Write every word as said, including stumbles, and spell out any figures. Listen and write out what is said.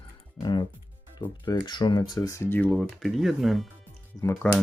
От. Тобто, якщо ми це все діло от під'єднуємо, вмикаємо.